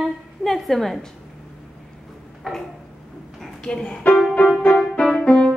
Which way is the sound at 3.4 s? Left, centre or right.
Centre.